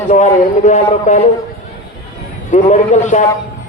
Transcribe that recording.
వారు 8,000 రూపాయలు. The medical shop.